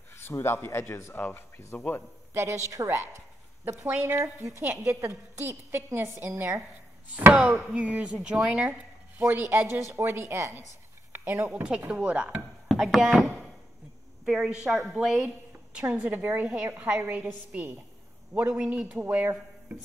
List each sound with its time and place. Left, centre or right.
0.1 s speech: left
2.3 s a woman's voice: right
3.6 s a woman's voice: right
4.0 s a woman's voice: right
7.4 s speech: centre
9.2 s speech: right
11.1 s speech: right
11.9 s speech: centre
12.7 s a woman's voice: centre
15.8 s a woman's voice: right